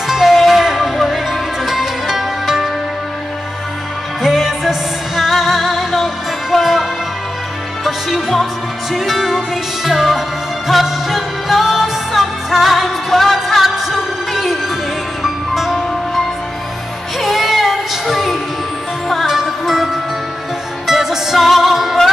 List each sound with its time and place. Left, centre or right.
0.0 s music: centre
4.2 s music: centre
17.2 s music: centre